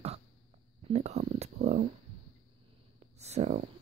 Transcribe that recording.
In the comments below. So.